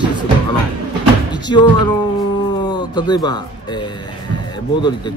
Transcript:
しいですけど、一応例えば、ボードリって。